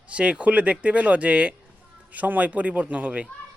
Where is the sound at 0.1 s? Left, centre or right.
Right.